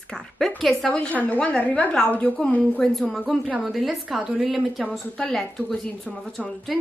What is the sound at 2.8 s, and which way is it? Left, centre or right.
A woman's voice, centre.